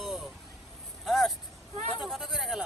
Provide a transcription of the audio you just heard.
First. কত কত করে খেলা?